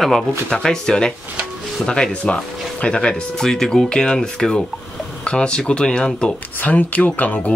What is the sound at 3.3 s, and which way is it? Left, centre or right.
Speech, centre.